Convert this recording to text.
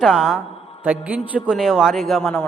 తగ్గించుకునే వారిగా మనం.